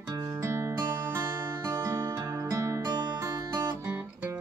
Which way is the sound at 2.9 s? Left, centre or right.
Right.